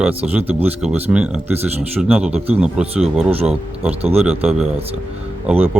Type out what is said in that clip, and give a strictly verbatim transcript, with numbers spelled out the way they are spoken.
Жити близько восьми тисяч. Щодня тут активно працює ворожа артилерія та авіація. Але